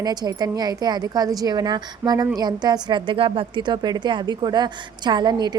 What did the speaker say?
చైతన్య అయితే అది కాదు జీవన, మనం ఎంత శ్రద్ధగా భక్తితో పెడితే అవి కూడా చాలా నీట్గా.